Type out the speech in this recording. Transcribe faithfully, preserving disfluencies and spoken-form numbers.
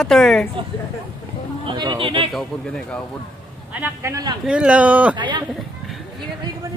Water. Kaupod, kaupod gani, kaupod. Anak, ganun lang. Hello. Kaya?